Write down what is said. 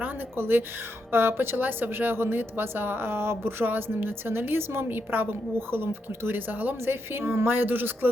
Коли почалася вже гонитва за буржуазним націоналізмом і правим ухилом в культурі загалом. Цей фільм має дуже складну.